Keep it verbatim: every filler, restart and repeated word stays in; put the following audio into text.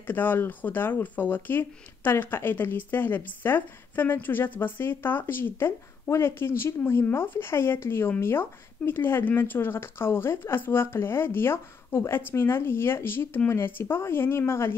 هكذا الخضار والفواكه بطريقة أيضا اللي سهلة بزاف. فمنتوجات بسيطة جدا ولكن جد مهمة في الحياة اليومية. مثل هذا المنتوج غتلقاوه غير في الأسواق العادية وباثمنه اللي هي جد مناسبة، يعني ما غالية.